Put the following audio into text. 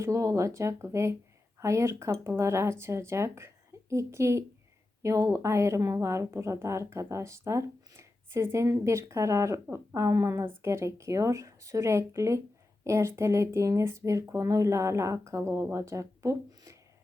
Olacak ve hayır kapıları açacak. İki yol ayrımı var burada arkadaşlar. Sizin bir karar almanız gerekiyor. Sürekli ertelediğiniz bir konuyla alakalı olacak bu.